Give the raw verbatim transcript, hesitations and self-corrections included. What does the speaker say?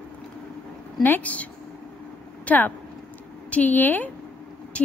Next, tub. T A.